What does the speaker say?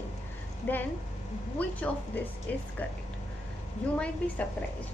Then which of this is correct? You might be surprised.